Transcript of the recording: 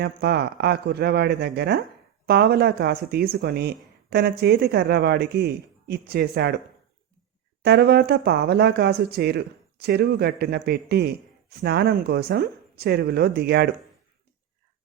ఆ కుర్రవాడి దగ్గర పావలా కాసు తీసుకొని తన చేతి కర్రవాడికి ఇచ్చేశాడు. తర్వాత పావలా కాసు చెరువు గట్టున పెట్టి స్నానం కోసం చెరువులో దిగాడు.